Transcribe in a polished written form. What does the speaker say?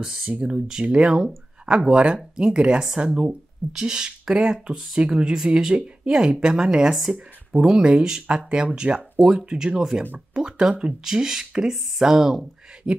Signo de Leão, agora ingressa no discreto signo de Virgem e aí permanece por um mês até o dia 8 de novembro. Portanto, discrição e